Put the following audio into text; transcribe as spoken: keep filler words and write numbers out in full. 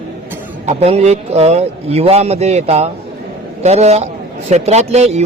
आपण एक अ, युवामध्ये येता तर क्षेत्रातले.